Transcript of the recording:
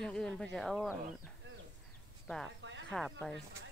อย่างอื่นเพิ่นจะเอาอันปากคาบไป